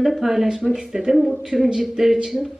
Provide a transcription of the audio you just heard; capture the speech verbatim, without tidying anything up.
Paylaşmak istedim. Bu tüm ciltler için.